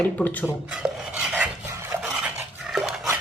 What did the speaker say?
அடி பிடிச்சிரும்.